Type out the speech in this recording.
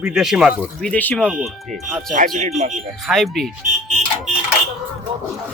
বিদেশি মাগুর। বিদেশি মাগুর। আচ্ছা, হাইব্রিড মাগুর। হাইব্রিড।